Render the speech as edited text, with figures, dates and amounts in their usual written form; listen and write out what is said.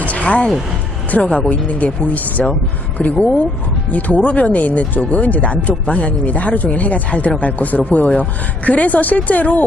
잘 들어가고 있는 게 보이시죠? 그리고 이 도로변에 있는 쪽은 이제 남쪽 방향입니다. 하루 종일 해가 잘 들어갈 것으로 보여요. 그래서 실제로